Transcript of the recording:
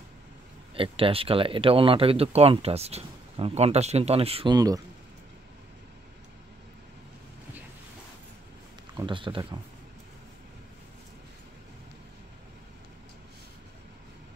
একটা ash colour, এটা ওনাটা কিন্তু কন্ট্রাস্ট, কারণ কন্ট্রাস্ট কিন্তু অনেক সুন্দর। কন্ট্রাস্টটা দেখাও।